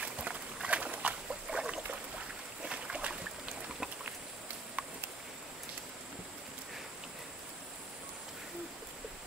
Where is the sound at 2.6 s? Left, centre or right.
Right.